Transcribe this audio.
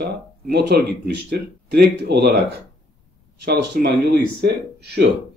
Motor gitmiştir. Direkt olarak çalıştırmanın yolu ise şu.